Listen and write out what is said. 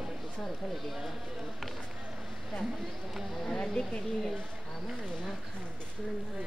सारो।